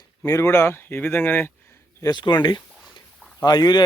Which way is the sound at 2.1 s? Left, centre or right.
Left.